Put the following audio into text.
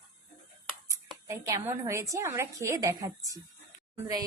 তাই কেমন হয়েছে আমরা খেয়ে দেখাচ্ছি। বন্ধুরা।